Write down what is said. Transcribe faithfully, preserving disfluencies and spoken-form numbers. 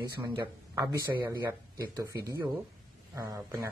Semenjak habis saya lihat itu video uh, penyakit.